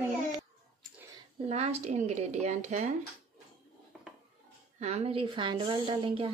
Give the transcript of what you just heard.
Last ingredient है, हम refined oil डालेंगे।